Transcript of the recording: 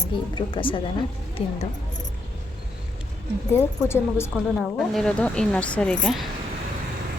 ಇಬ್ಬರು ಪ್ರಸಾದನ ತಿಂದು ದೇವ್ರ ಪೂಜೆ ಮುಗಿಸ್ಕೊಂಡು ನಾವು ಬಂದಿರೋದು ಈ ನರ್ಸರಿಗೆ.